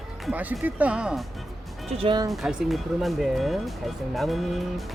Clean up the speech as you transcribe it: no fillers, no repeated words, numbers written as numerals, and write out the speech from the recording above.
맛있겠다. 짜잔, 갈색 잎으로 만든 갈색 나뭇잎.